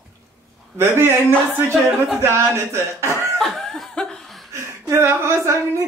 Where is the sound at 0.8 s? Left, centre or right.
Right.